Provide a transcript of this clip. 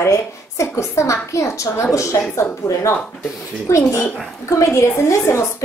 Se questa macchina ha una coscienza oppure no. Quindi, come dire, se noi siamo